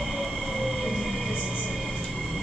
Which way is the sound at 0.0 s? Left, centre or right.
Centre.